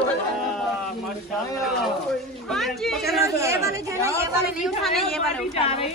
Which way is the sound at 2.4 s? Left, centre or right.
Centre.